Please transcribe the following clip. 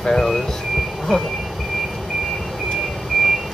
Pharaohs.